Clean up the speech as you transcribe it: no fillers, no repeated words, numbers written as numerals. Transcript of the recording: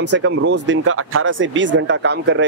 कम से कम रोज दिन का 18 से 20 घंटा काम कर रहे।